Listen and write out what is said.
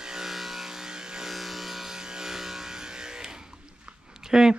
Okay.